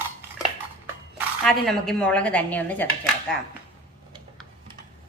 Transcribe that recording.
ആദ്യം നമുക്ക് ഈ മുളക് തന്നെ ഒന്ന് ചതച്ചെടുക്കാം.